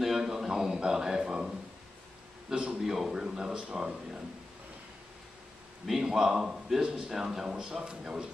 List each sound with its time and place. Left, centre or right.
0.0 s a sound: centre
2.5 s a man's voice: centre
5.9 s a man's voice: centre